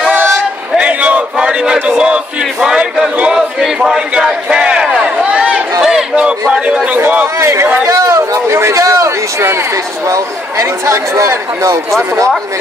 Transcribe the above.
Ain't no party but the Wall Street party, because the Wall Street party got cash. Ain't no party but the Wall Street party. Here we go. Here we go. Leash around his face as well. Anytime you're ready. No, the Monopoly Man.